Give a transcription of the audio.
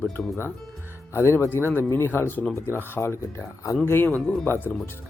Bedroom தான். அதே பார்த்தீங்கன்னா இந்த மினி ஹால் சொன்ன பார்த்தீங்கன்னா ஹால் கிட்ட அங்கேயும் வந்து ஒரு பாத்ரூம் வச்சுருக்காங்க.